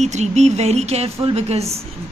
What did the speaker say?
Be very careful because